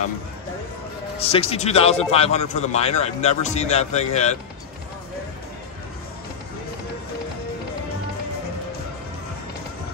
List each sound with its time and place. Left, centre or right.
1.2 s a man's voice: centre